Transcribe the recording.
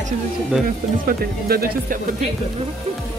Ce zice da. Asta din spate? Dar de ce stea potrivit?